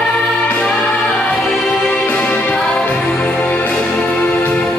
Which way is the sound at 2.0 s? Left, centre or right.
Left.